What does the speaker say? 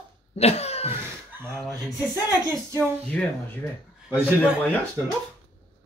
Ouais, vas-y. C'est ça la question. J'y vais, moi, j'y vais. Bah, j'ai les moyens, je te l'offre.